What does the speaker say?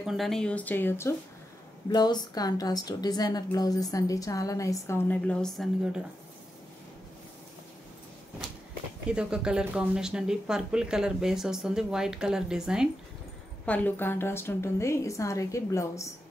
లేకుండానే యూజ్ చేయొచ్చు. Blouse contrast designer blouses అండి, చాలా నైస్గా ఉన్నాయి బ్లౌజెస్ అన్ని కూడా. ఇది ఒక కలర్ కాంబినేషన్ అండి, purple colour base వస్తుంది, white colour design, పళ్ళు కాంట్రాస్ట్ ఉంటుంది. ఈ సారీకి బ్లౌజ్.